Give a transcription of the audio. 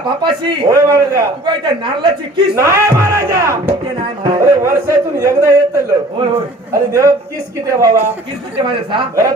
बापाशी. होय महाराजा. तुका इथे नारळाची किस? नाही महाराजा. ते नाही महाराज. अरे, वर्षातून एकदा येत. होय होय. अरे देव, किस किती आहे बाबा? किस किती माझ्या सा? घरात.